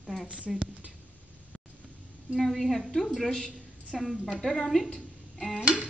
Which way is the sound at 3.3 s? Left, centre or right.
Centre.